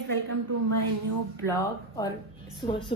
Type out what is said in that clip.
Welcome to my new blog. और सुबह।